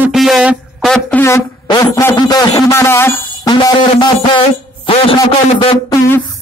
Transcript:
কর্তৃক স্থাপিত সীমানা পিলারের মধ্যে যে সকল ব্যক্তি।